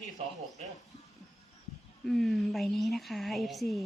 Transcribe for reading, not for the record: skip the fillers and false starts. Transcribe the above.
ที่26เด้อ ใบนี้นะคะ FC